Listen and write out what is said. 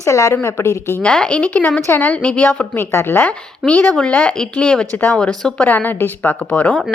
எல்லாரும் எப்படி இருக்கீங்க? இன்றைக்கி நம்ம channel Nivea food மேக்கரில் மீதமுள்ள இட்லியை வச்சு தான் ஒரு சூப்பரான டிஷ் பார்க்க போகிறோம்.